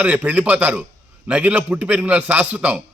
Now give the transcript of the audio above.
రేపు వెళ్ళిపోతారు. నగిరిలో పుట్టి పెరిగిన వాళ్ళు శాశ్వతం.